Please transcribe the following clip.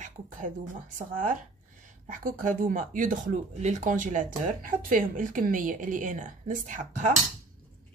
الحكوك هذوما صغار، الحكوك هذوما يدخلوا لل congélateur، نحط فيهم الكمية اللي أنا نستحقها.